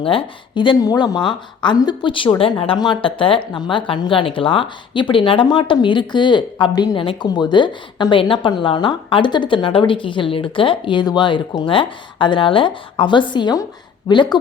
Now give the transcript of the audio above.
இதன் மூலமாக அந்துப்பூச்சியோட நடமாட்டத்தை நம்ம கண்காணிக்கலாம். இப்படி நடமாட்டம் இருக்குது அப்படின்னு நினைக்கும்போது நம்ம என்ன பண்ணலான்னா அடுத்தடுத்த நடவடிக்கைகள் எடுக்க ஏதுவாக இருக்குங்க. அதனால் அவசியம் விளக்கு.